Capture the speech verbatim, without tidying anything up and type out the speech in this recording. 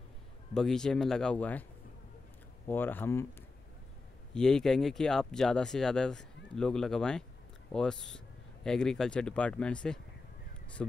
बगीचे में लगा हुआ है। और हम यही कहेंगे कि आप ज़्यादा से ज़्यादा लोग लगवाएं और एग्रीकल्चर डिपार्टमेंट से।